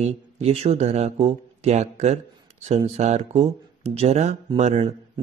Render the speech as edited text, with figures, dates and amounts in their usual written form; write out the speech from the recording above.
यशोधरा को त्याग कर संसार को जरा मरण।